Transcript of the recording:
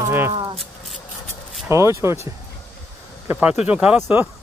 예. 옳지, 옳지. 발도 좀 갈았어.